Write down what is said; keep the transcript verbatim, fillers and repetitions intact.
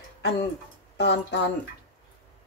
อันตอนตอน